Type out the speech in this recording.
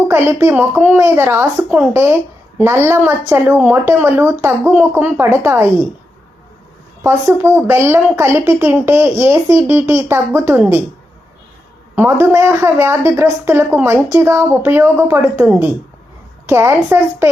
కలిపి ముఖం మీద రాసుకుంటే నల్ల మచ్చలు, మొటిమలు తగ్గుముఖం పడతాయి. పసుపు బెల్లం కలిపి తింటే ఏసిడిటీ తగ్గుతుంది. మధుమేహ వ్యాధిగ్రస్తులకు మంచిగా ఉపయోగపడుతుంది. క్యాన్సర్.